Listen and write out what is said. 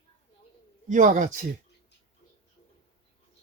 이와 같이.